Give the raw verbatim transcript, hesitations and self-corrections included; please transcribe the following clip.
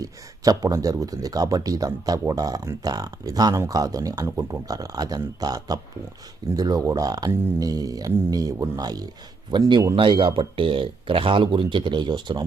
చెప్పడం జరుగుతుంది. కాబట్టి ఇదంతా కూడా అంత విధానం కాదని అనుకుంటుంటారు. అదంతా తప్పు. ఇందులో కూడా అన్నీ అన్నీ ఉన్నాయి. ఇవన్నీ ఉన్నాయి కాబట్టి గ్రహాల గురించి తెలియజేస్తున్నాం.